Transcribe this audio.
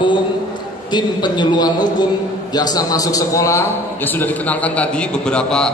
Tim penyuluhan hukum jaksa masuk sekolah yang sudah dikenalkan tadi beberapa.